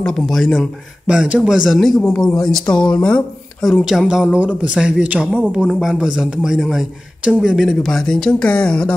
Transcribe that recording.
18ហ្នឹងបាទអញ្ចឹង version នេះគឺបងប្អូនក៏ install មកហើយរងចាំ download process វាចប់មកបងប្អូននឹងបាន version ថ្មីហ្នឹងហើយអញ្ចឹងវាមានអីពិបាកទេអញ្ចឹងការ។